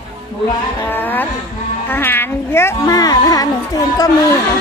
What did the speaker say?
อาหารเยอะมากนะคะขนมจีนก็มีนะ